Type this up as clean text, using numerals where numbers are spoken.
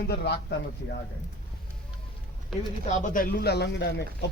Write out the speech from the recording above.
અંદર રાખતા નથી આ ગાય. એવી રીતે આ બધા લુલા લંગડાને.